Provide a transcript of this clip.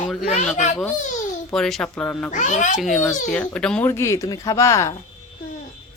মুরগি রান্না করব, পরে শাপলা রান্না করবো চিংড়ি মাছ দিয়ে। ওটা মুরগি, তুমি খাবা?